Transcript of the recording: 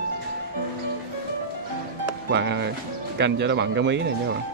Bạn canh cho nó bằng cái mí này nha các bạn.